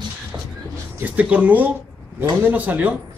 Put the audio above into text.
¿Este cornudo? ¿De dónde nos salió?